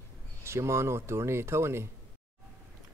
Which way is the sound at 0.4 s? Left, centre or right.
Right.